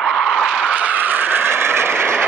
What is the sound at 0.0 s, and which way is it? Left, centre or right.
Vehicle, centre.